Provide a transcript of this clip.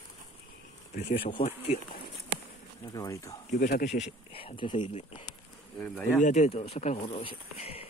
Precioso, Juan, tío. Mira qué bonito. Yo que saques ese antes de irme. Olvídate de todo, saca el gorro ese.